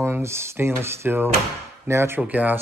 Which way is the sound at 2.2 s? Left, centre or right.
Right.